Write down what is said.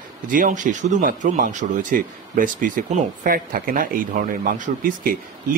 যে অংশে শুধুমাত্র মাংস রয়েছে। ব্রেস্ট পিসে কোনো ফ্যাট থাকে না। এই ধরনের মাংসের পিসকে।